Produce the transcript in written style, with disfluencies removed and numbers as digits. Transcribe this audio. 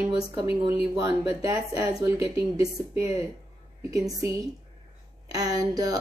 Was coming only one, but that's as well getting disappear, you can see. And